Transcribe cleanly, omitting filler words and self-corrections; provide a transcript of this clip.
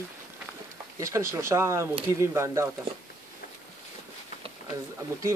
יש כאן שלושה מוטיבים באנדרטה. אז המוטיב